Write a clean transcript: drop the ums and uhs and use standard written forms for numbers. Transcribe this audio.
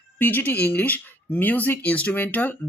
PGT English, music instrumental.